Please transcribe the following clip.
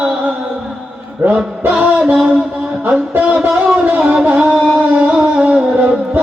রব্বানা আনতা মাওলানা।